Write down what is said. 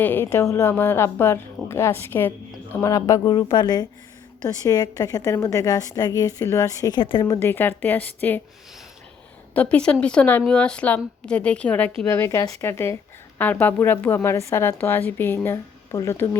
এটা হলো আমার আব্বার ঘাস ক্ষেত। আমার আব্বা গরু পালে, তো সে একটা ক্ষেতের মধ্যে ঘাস লাগিয়েছিল আর সেই ক্ষেতের মধ্যেই কাটতে আসছে। তো পিছন পিছন আমিও আসলাম যে দেখি ওরা কিভাবে ঘাস কাটে। আর বাবুর আব্বু আমার ছাড়া তো আসবেই না, বললো তুমি।